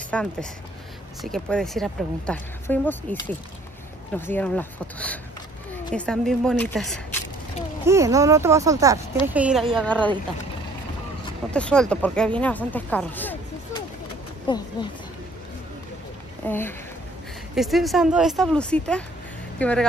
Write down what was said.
Bastantes, así que puedes ir a preguntar. Fuimos y sí, nos dieron las fotos. Están bien bonitas. Sí, no, no te voy a soltar. Tienes que ir ahí agarradita. No te suelto porque vienen bastantes carros. Estoy usando esta blusita que me regaló.